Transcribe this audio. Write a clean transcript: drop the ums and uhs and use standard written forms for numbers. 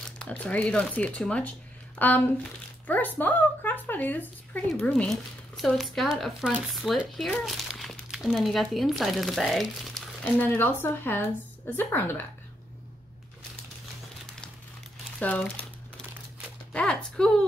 That's all right, you don't see it too much. For a small crossbody, this is pretty roomy. So it's got a front slit here, and then you got the inside of the bag, and then it also has a zipper on the back. So that's cool.